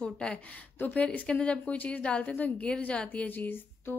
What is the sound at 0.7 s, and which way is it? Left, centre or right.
Speech, left.